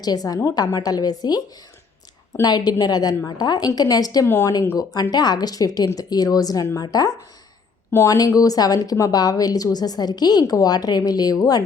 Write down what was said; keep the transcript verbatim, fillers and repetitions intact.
చేశాను టమాటాలు వేసి. నైట్ డిన్నర్ అదనమాట. ఇంకా next day morning అంటే ఆగస్ట్ ఫిఫ్టీన్త్ ఈ రోజునమాట. మార్నింగ్ సెవెన్కి మా బావ వెళ్ళి చూసేసరికి ఇంకా వాటర్ ఏమీ లేవు.